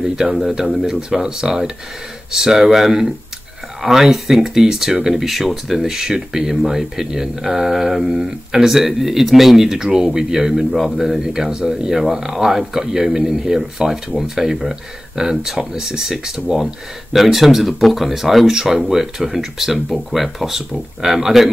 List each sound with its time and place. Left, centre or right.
0.0 s speech: centre
17.1 s speech: centre